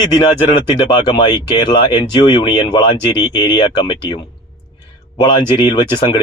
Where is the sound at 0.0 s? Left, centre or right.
Centre.